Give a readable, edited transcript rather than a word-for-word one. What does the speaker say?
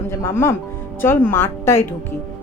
যে মাম্মাম চল মাঠটায় ঢুকি।